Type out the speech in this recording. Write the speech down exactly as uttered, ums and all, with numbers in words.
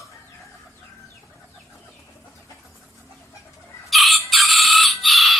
(no speech)